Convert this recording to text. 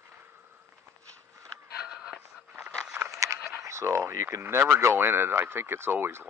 So you can never go in it. I think it's always